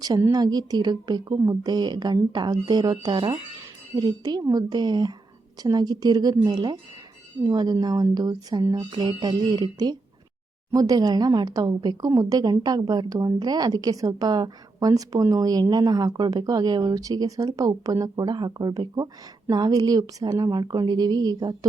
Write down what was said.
ಚೆನ್ನಾಗಿ ತಿರುಗಬೇಕು, ಮುದ್ದೆ ಗಂಟಾಗದೇ ಇರೋ ಥರ. ಈ ರೀತಿ ಮುದ್ದೆ ಚೆನ್ನಾಗಿ ತಿರುಗಿದ ಮೇಲೆ ನೀವು ಅದನ್ನು ಒಂದು ಸಣ್ಣ ಪ್ಲೇಟಲ್ಲಿ ಈ ರೀತಿ ಮುದ್ದೆಗಳನ್ನ ಮಾಡ್ತಾ ಹೋಗಬೇಕು. ಮುದ್ದೆ ಗಂಟಾಗಬಾರ್ದು ಅಂದರೆ ಅದಕ್ಕೆ ಸ್ವಲ್ಪ ಒಂದು ಸ್ಪೂನು ಎಣ್ಣೆನ ಹಾಕ್ಕೊಳ್ಬೇಕು. ಹಾಗೆ ರುಚಿಗೆ ಸ್ವಲ್ಪ ಉಪ್ಪನ್ನು ಕೂಡ ಹಾಕ್ಕೊಳ್ಬೇಕು. ನಾವಿಲ್ಲಿ ಉಪ್ಸಾರನ್ನ ಮಾಡ್ಕೊಂಡಿದ್ದೀವಿ. ಈಗ.